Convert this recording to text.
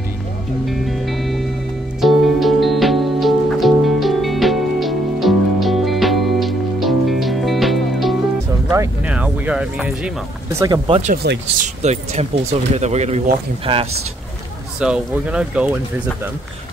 So right now we are at Miyajima. There's like a bunch of like temples over here that we're gonna be walking past. So we're gonna go and visit them.